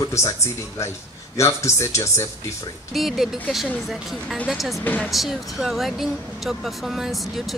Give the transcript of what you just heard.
To succeed in life, you have to set yourself different. Indeed, education is a key, and that has been achieved through awarding top performance due to